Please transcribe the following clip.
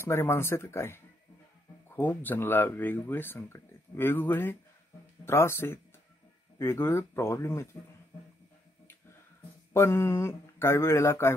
असणारे माणसं आहेत काय? खूप जणाला वेगवेगळे संकट आहेत, वेगवेगळे त्रास आहेत, वेगवेगळे प्रॉब्लेम येते. पण काही वेळेला काय